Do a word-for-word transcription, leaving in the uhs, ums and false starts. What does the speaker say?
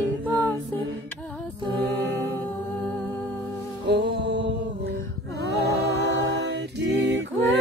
Oh, I declare.